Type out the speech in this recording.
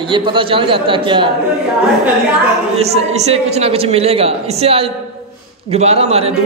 ये पता चल जाता है क्या इसे कुछ ना कुछ मिलेगा। इसे आज गुब्बारा मारे।